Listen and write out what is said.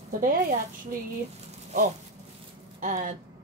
Today I actually, oh, and